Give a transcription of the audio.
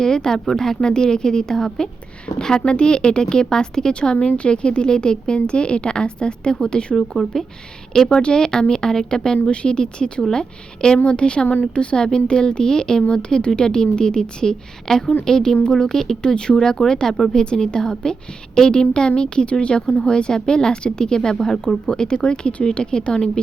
তারপর ঢাকনা দিয়ে রেখে দিতে হবে। ঢাকনা দিয়ে এটাকে 5 থেকে 6 মিনিট রেখে দিলেই দেখবেন যে এটা আস্তে আস্তে হতে শুরু করবে। এ পর্যায়ে আমি আরেকটা প্যান বসিয়ে দিচ্ছি চুলায়। এর মধ্যে সামান্য একটু সয়াবিন তেল দিয়ে এর মধ্যে 2টা ডিম দিয়ে দিচ্ছি। এখন এই ডিমগুলোকে একটু ঝুরা করে তারপর ভেজে নিতে হবে। এই ডিমটা আমি খিচুড়ি যখন হয়ে যাবে লাস্টের দিকে ব্যবহার করব, এতে করে খিচুড়িটা খেতে অনেক বেশি।